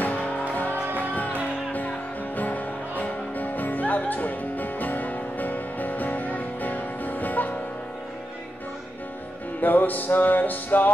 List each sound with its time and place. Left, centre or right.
0.0 s music: left
9.6 s music: left